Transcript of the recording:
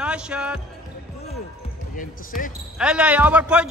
Nice shot. LA over 4.